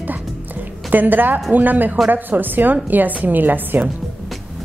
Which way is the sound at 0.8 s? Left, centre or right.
Right.